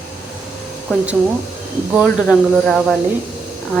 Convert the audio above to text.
కొంచెము గోల్డ్ రంగులో రావాలి.